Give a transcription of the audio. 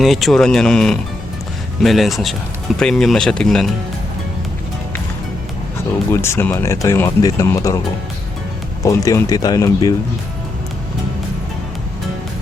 Yung itsura niya nung may lens na siya. Premium na siya tignan. So goods naman. Ito yung update ng motor ko. Paunti-unti tayo ng build.